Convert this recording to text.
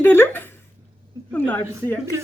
Gidelim. Bunlar bizi yakışır.